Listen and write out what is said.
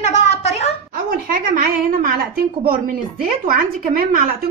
بقى على الطريقة. أول حاجة معايا هنا معلقتين كبار من الزيت، وعندي كمان معلقتين.